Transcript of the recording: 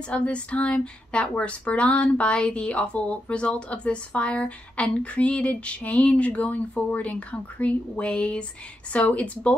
Of this time that were spurred on by the awful result of this fire and created change going forward in concrete ways. So it's both.